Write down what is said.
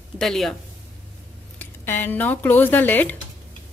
Daliya. And now close the lid.